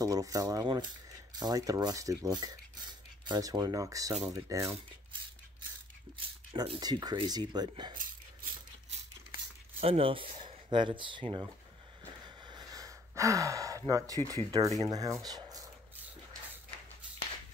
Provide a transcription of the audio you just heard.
A little fella. I like the rusted look. I just want to knock some of it down. Nothing too crazy, but enough that it's, you know, not too dirty in the house.